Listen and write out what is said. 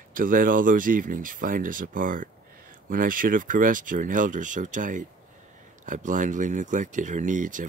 To let all those evenings find us apart, when I should have caressed her and held her so tight. I blindly neglected her needs.